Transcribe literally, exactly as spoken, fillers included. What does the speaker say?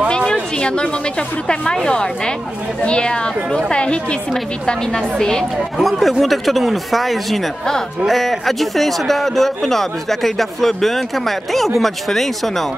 Bem miudinha, normalmente a fruta é maior, né? E a fruta é riquíssima em vitamina C. Uma pergunta que todo mundo faz, Gina, ah. é a diferença da, do Ora-pro-nóbis, daquele da flor branca e amarela. Tem alguma diferença ou não?